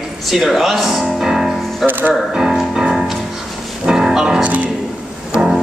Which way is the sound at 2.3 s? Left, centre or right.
Centre.